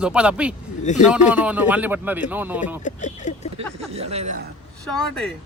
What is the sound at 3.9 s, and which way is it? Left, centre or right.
Speech, right.